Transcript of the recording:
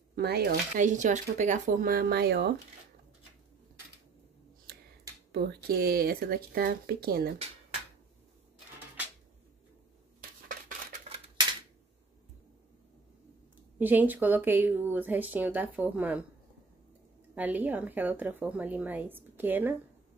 Maior. Aí, gente, eu acho que vou pegar a forma maior, porque essa daqui tá pequena. Gente, coloquei os restinhos da forma ali, ó, naquela outra forma ali mais pequena.